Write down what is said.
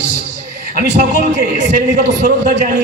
আমি সকলকে শ্রেণীগত শ্রদ্ধা জানিয়ে।